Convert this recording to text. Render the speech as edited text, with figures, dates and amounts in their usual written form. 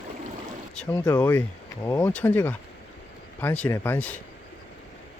청도 오이 온 천지가 반시네 반시.